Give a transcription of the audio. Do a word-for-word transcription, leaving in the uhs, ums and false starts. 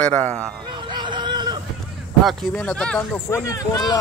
Aquí viene atacando Foley por la